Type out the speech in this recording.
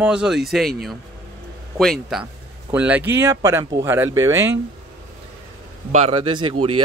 Hermoso diseño. Cuenta con la guía para empujar al bebé, barras de seguridad.